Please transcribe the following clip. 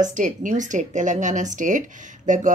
State, new state, Telangana state, the